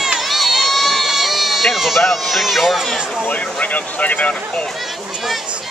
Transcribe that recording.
Gain of about 6 yards on the play to bring up second down and 4.